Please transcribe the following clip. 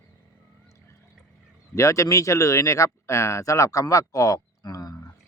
เดี๋ยวจะมีเฉลยนะครับสำหรับคำว่ากอก